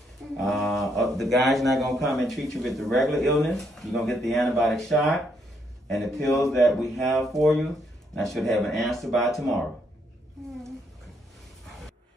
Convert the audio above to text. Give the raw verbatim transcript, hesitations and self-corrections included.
Uh, uh, the guy's not gonna come and treat you with the regular illness. You're gonna get the antibiotic shot and the pills that we have for you. And I should have an answer by tomorrow. Mm.